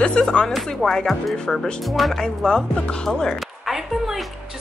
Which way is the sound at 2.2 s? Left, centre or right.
Centre.